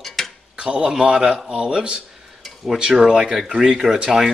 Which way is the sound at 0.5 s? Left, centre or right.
Right.